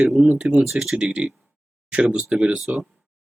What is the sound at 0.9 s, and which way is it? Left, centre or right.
Speech, centre.